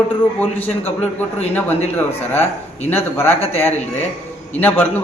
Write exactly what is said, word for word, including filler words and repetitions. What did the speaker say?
ಕೊಟ್ಟರು, police station complaint ಕೊಟ್ಟರು, ಇನ್ನೂ ಬಂದಿಲ್ಲ ರೀ ಅವ್ರು ಸರ. ಇನ್ನೂ ಬರಾಕ ತಯಾರಿಲ್ಲ ರೀ. ಇನ್ನೂ ಬರ್ದು.